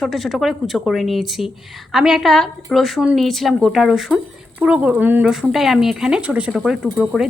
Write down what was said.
ছোটো ছোটো করে কুচো করে নিয়েছি। আমি একটা রসুন নিয়েছিলাম, গোটা রসুন, পুরো রসুনটাই আমি এখানে ছোটো ছোটো করে টুকরো করে।